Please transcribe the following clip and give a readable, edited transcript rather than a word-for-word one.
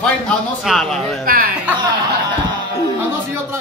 Ah, no, sí. Ah, la verga. Ah, no, sí, otra.